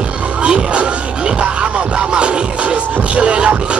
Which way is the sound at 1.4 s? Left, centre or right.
Right.